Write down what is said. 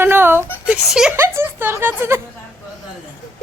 No, তুই শুয়ে আছিস তোর কাছে।